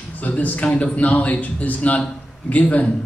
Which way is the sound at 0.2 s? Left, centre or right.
Left.